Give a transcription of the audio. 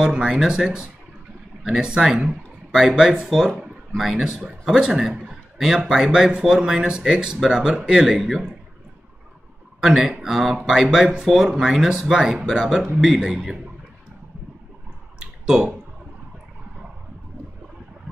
Minus x અને sine pi by four minus y. હવે છે ને, અહીંયા pi by four minus x બરાબર એ લઈ લ્યો અને pi by four minus y બરાબર બી લઈ લ્યો, તો.